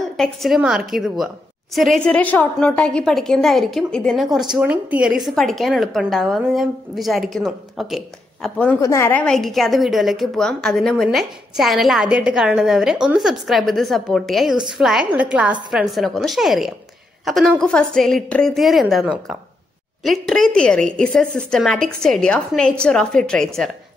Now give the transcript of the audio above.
ടെക്സ്റ്റിൽ മാർക്ക് ചെയ്ത് പോവാം. ചെറിയ ചെറിയ ഷോർട്ട് നോട്ടാക്കി പഠിക്കുന്നതായിരിക്കും ഇതിനെ കുറച്ചുകൂടി തിയറീസ് പഠിക്കാൻ എളുപ്പമുണ്ടാവുക എന്ന് ഞാൻ വിചാരിക്കുന്നു. ഓക്കെ, അപ്പോൾ നമുക്ക് നേരെ വൈകിക്കാതെ വീഡിയോയിലേക്ക് പോവാം. അതിന് മുന്നേ ചാനൽ ആദ്യമായിട്ട് കാണുന്നവർ ഒന്ന് സബ്സ്ക്രൈബ് ചെയ്ത് സപ്പോർട്ട് ചെയ്യുക. യൂസ്ഫുൾ ആയ നിങ്ങളുടെ ക്ലാസ് ഫ്രണ്ട്സിനൊക്കെ ഒന്ന് ഷെയർ ചെയ്യാം. അപ്പോൾ നമുക്ക് first literary theory എന്താണെന്ന് നോക്കാം. Literary theory is a systematic study of nature of literature.